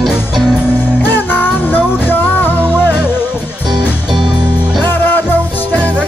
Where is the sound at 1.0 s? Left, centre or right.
Left.